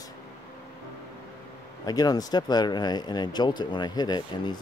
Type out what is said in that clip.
I get on the stepladder and I jolt it when I hit it, and these